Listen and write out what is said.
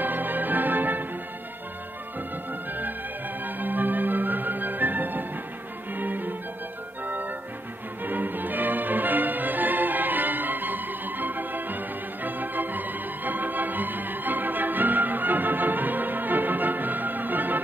(no speech)